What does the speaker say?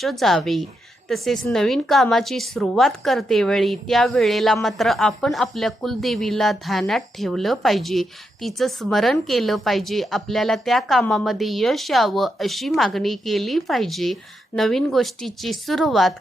जावे. तसेच नवीन कामाची सुरुवात करतेवेळी त्या वेळेला मात्र आपण आपल्या कुलदेवीला ध्यानात ठेवलं पाहिजे, तिचं स्मरण केलं पाहिजे, आपल्याला त्या कामामध्ये यश यावं अशी मागणी केली पाहिजे. नवीन गोष्टीची सुरुवात.